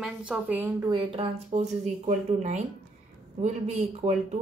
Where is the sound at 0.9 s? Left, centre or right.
Right.